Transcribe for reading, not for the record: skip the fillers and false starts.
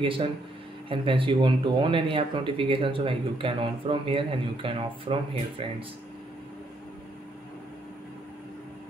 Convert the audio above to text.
And friends, you want to on any app notification, so you can on from here and you can off from here friends.